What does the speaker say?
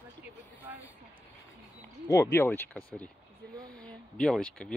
Смотри, выбиваются из земли О, белочка, смотри. Зеленые. Белочка.